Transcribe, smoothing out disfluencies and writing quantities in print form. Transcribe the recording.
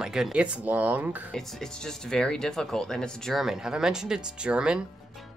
My goodness. It's long. It's just very difficult, and it's German. Have I mentioned it's German?